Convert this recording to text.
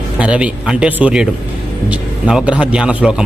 రవి అంటే సూర్యుడు. నవగ్రహ ధ్యాన శ్లోకం.